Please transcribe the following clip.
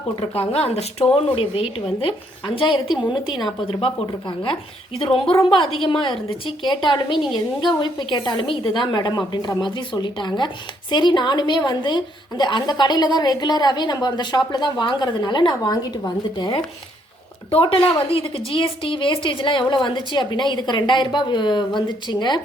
போட்டிருக்காங்க. அந்த ஸ்டோனுடைய வெயிட் வந்து 5340 ரூபாய் போட்டிருக்காங்க. இது ரொம்ப ரொம்ப அதிகமாக இருந்துச்சு. கேட்டாலுமே நீங்கள் எங்கே போய் கேட்டாலுமே இதுதான் மேடம் அப்படின்ற மாதிரி சொல்லிட்டாங்க. சரி, நானுமே வந்து அந்த அந்த கடையில் தான் ரெகுலராகவே நம்ம அந்த ஷாப்பில் தான் வாங்குறதுனால நான் வாங்கிட்டு வந்துட்டேன். டோட்டலாக வந்து இதுக்கு ஜிஎஸ்டி வேஸ்டேஜ்லாம் எவ்வளோ வந்துச்சு அப்படின்னா இதுக்கு 2000 ரூபாய் வந்துச்சுங்க.